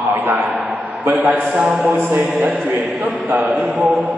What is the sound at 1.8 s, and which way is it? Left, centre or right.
Speech, right.